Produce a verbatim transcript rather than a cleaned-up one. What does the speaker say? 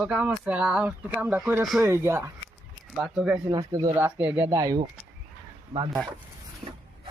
কাম আছে, আর একটু কামটা করে থয়ে গিয়া। বাত তো গেছি আজকে, তোর আজকে গেদা আয়ু বাদা।